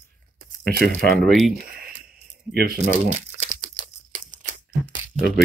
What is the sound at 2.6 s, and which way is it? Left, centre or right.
Speech, right.